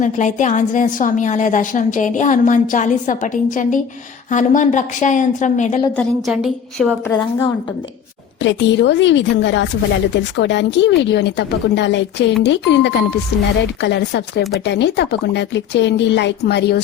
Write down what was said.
నట్లయితే ఆంజనేయ స్వామి ఆలయ దర్శనం చేయండి. హనుమాన్ చాలీసా పఠించండి. హనుమాన్ రక్షా యంత్రం మెడలో ధరించండి. శుభప్రదంగా ఉంటుంది. ప్రతిరోజు ఈ విధంగా రాశి ఫలాలు తెలుసుకోవడానికి వీడియోని తప్పకుండా లైక్ చేయండి. క్రింద కనిపిస్తున్న red colour subscribe button ని తప్పకుండా క్లిక్ చేయండి. లైక్ మరియు